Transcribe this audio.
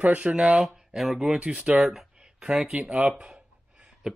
Pressure now, and we're going to start cranking up the